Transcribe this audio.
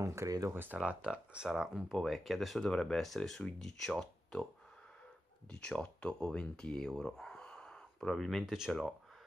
Non credo, questa latta sarà un po' vecchia, adesso dovrebbe essere sui 18 o 20 euro. Probabilmente ce l'ho.